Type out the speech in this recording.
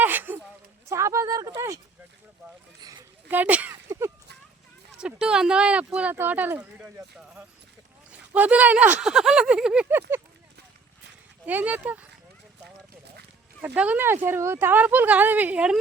చేపలు దొరుకుతాయి. గడ్డి చుట్టూ అందమైన పూల తోటలు. వద్దులైనా ఏం చేస్తావు? పెద్దగా ఉంది ఆ చెరువు. తామర పూలు కాదు ఇవి. ఎడ.